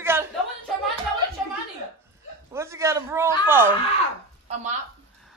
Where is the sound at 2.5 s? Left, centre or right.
Centre.